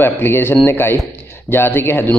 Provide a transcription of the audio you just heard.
Application එකයි ජාතික හැඳුනුම්.